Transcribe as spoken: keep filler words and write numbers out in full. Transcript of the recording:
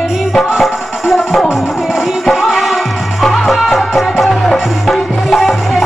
मेरी माँ, लखोई मेरी माँ, आके दर्श दिखाइए।